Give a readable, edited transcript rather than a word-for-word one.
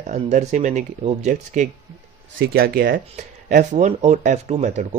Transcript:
अंदर से मैंने ऑब्जेक्ट्स के से क्या किया है, F1 और F2 method को।